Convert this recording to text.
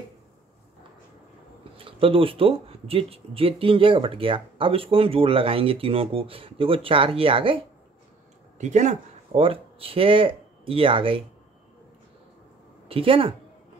तो दोस्तों ये तीन जगह बट गया। अब इसको हम जोड़ लगाएंगे तीनों को। देखो 4 ये आ गए, ठीक है ना, और 6 ये आ गए, ठीक है ना।